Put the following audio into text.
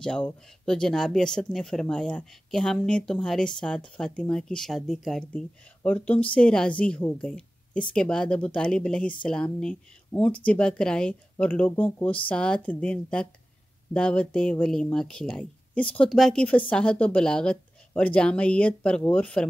जाओ। तो जनाब असद ने फरमाया कि हमने तुम्हारे साथ फ़ातिमा की शादी कर दी और तुमसे राज़ी हो गए। इसके बाद अबू तालिब अलैहिस्सलाम ने ऊँट ज़िबा कराए और लोगों को 7 दिन तक दावत वलीमा खिलाई। इस खुतबा की फ़साहत व बलागत और जामईयत पर गौर।